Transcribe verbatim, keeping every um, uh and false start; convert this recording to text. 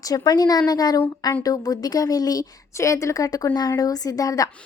చెప్పండి నాన్నగారు అంటూ బుద్ధిగా వెళ్ళి చేతులు కట్టుకున్నాడు సిద్ధార్థ.